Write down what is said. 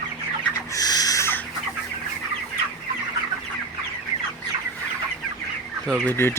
তো ভিডিওটি।